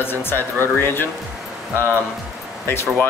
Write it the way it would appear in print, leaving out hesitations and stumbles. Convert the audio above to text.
Inside the rotary engine. Thanks for watching.